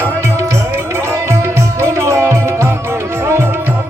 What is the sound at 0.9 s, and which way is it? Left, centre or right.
Music, right.